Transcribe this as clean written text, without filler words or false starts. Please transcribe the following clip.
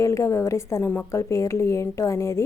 గా వివరిస్తాను మొక్కల పేర్లు ఏంటో అనేది.